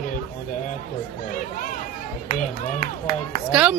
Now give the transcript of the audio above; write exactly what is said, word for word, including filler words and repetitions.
On the AstroTurf. Again, running flags Let's go.